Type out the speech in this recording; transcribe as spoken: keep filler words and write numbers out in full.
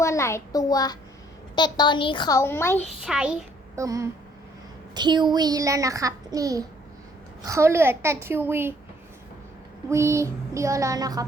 หลายตัว แต่ตอนนี้เขาไม่ใช้เอิม ทีวีแล้วนะครับ นี่ เขาเหลือแต่ทีวี วีเดียวแล้วนะครับ